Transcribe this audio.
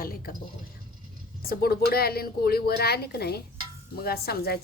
आले का बघूया. असं बुडबुडे आले आणि गोळी वर आली का नाही, मग असं समजायचं.